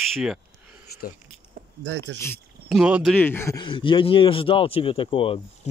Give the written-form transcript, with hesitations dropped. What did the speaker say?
Вообще. Что? Да, это же. Ну, Андрей, я не ожидал тебе такого.